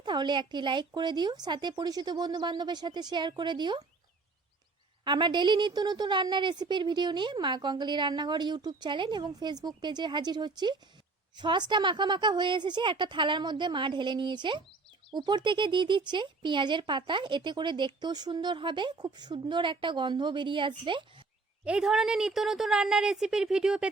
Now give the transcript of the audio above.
তাহলে একটি লাইক করে দিও, সাথে পরিচিত বন্ধু বান্ধবের সাথে শেয়ার করে দিও। আমরা ডেলি নিত্য নতুন রান্নার রেসিপির ভিডিও নিয়ে মা কঙ্কালী রান্নাঘর ইউটিউব চ্যানেল এবং ফেসবুক পেজে হাজির হচ্ছি। সসটা মাখা মাখা হয়ে এসেছে, একটা থালার মধ্যে মা ঢেলে নিয়েছে। উপর থেকে দিয়ে দিচ্ছে পেঁয়াজের পাতা, এতে করে দেখতেও সুন্দর হবে, খুব সুন্দর একটা গন্ধ বেরিয়ে আসবে। এই ধরনের নিত্য নতুন রান্নার রেসিপির ভিডিও পেতে।